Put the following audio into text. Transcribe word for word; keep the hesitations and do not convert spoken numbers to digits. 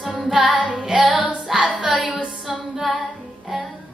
Somebody else. I thought you were somebody else.